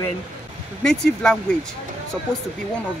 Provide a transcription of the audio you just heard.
Native language supposed to be one of.